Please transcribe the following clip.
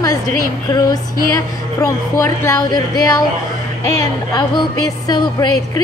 Dream Cruise here from Fort Lauderdale, and I will be celebrate.